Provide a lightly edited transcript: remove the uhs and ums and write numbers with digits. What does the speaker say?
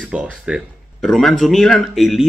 Risposte. Romanzo Milan e il